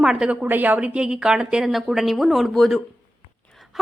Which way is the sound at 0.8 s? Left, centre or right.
Right.